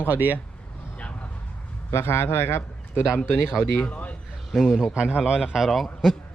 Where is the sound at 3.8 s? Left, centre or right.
Left.